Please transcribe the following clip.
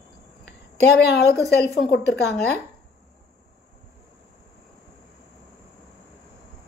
தேவையான அளவுக்கு செல்ஃபும் கொடுத்துருக்காங்க.